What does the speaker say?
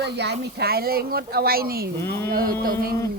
ยายไม่ขายเลยงดเอาไว้นี่เออตรงนี้